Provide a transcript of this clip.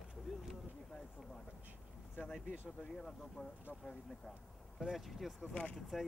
Вітають собаки. Це найбільша довіра до провідника. До речі, хотів сказати, це.